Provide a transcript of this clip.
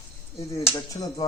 ఇది దక్షిణ ద్వారం.